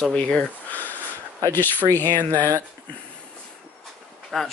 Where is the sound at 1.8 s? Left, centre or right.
Right.